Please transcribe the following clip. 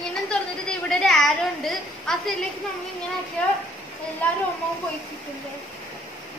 ഇങ്ങനെ തുറന്നിട്ട് ഇവിടെ ഒരു ആരോ ഉണ്ട്. ആ സൈഡിലേക്ക് നമ്മൾ ഇങ്ങനെ ആക്കിയാൽ എല്ലാ രോമവും പോയി കിട്ടുന്നുണ്ട്.